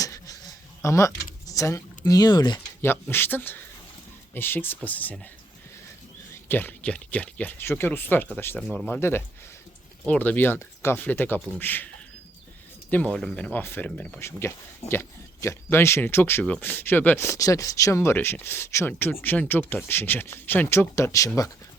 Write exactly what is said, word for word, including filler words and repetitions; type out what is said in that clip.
Ama sen niye öyle yapmıştın? Eşek sıpası seni. Gel gel gel gel. Joker uslu arkadaşlar normalde de. Orada bir an gaflete kapılmış. Değil mi oğlum benim? Aferin benim paşam. Gel gel gel. Ben seni çok seviyorum. Şöyle ben sen sen var ya sen. Sen, sen, sen çok tatlısın sen. Sen çok tatlısın bak.